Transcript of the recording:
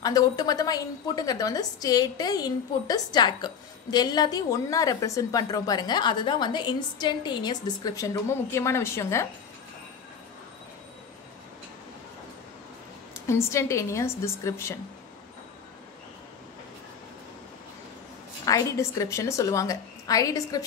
அந்த ஒட்டுமொத்தமாக இன்புட்டுங்கிறது வந்து state, input, stock, இது எல்லாத்தையும் ஒன்றா ரெப்ரசன்ட் பண்ணுறோம் பாருங்கள். அதுதான் வந்து இன்ஸ்டன்டேனியஸ் டிஸ்கிரிப்ஷன். ரொம்ப முக்கியமான விஷயங்க instantaneous description. ID description சொல்லுவாங்க. ID description.